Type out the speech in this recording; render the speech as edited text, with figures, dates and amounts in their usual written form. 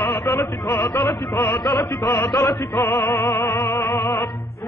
Dalla città, dalla città, dalla città, dalla città.